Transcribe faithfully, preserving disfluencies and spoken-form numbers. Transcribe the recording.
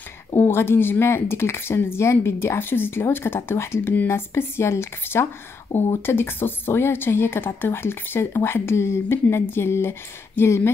وغادي نجمع ديك الكفتة مزيان بيدي. عرفتوا زيت العود كتعطي واحد البنه spéciale للكفته، وحتى ديك الصوص الصويا حتى هي كتعطي واحد الكفتة واحد البنه ديال ديال.